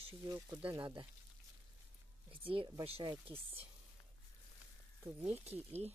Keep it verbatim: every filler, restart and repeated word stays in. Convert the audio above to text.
Ее куда надо, где большая кисть клубники и.